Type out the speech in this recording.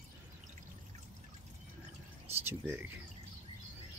It's too big.